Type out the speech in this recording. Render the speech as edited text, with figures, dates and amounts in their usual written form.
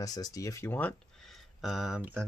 SSD if you want. Then